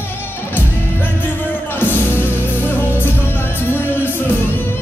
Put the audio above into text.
Thank you very much. We hope to come back really soon.